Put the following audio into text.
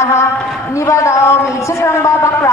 Indiba da·o me·chikrangba bak.